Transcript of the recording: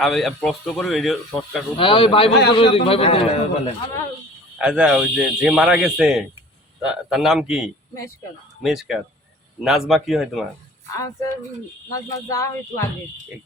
আমি প্রশ্ন করে শর্টকাট। হ্যাঁ, ওই ভাই বলতে দিক, ভাই বলতে। আচ্ছা, ওই যে যে মারা গেছে তার নাম কি? মেশকাত। মেশকাত। নাজমা কি হয় তোমার? আচ্ছা, নাজমা যা হইতো আগে।